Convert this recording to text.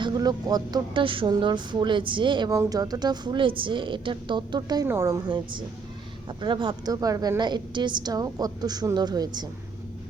এগুলো কতটা সুন্দর ফুলেছে এবং যতটা ফুলেছে এটা ততটাই নরম হয়েছে। আপনারা ভাবতেও পারবেন না, এর টেস্টটাও কত সুন্দর হয়েছে।